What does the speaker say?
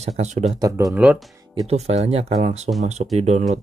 Misalkan sudah terdownload, itu filenya akan langsung masuk di download.